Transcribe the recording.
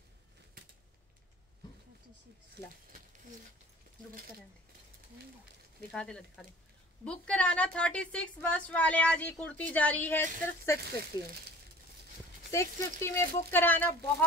36। ला। दिखा दे, दिखा दे। बुक कराना 36 बस्ट वाले आज ये कुर्ती जा रही है सिर्फ 650 में। 650 में बुक कराना, बहुत।